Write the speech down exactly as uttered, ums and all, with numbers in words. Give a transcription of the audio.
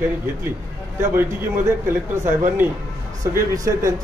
घेतली. त्या बैठकीमध्ये कलेक्टर साहेबांनी सगळे विषय त्यांचे.